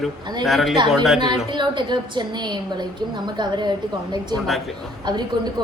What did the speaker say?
അതായത് directly contact ചെയ്യണം. തമിഴ്നാട്ടിലോട്ടൊക്കെ ചെന്ന് കഴിയുമ്പോഴേക്കും നമുക്ക് അവരുമായിട്ട് കോൺടാക്ട് ചെയ്യാം. അവരെ കൊണ്ട്.